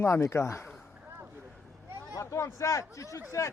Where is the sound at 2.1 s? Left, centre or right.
Left.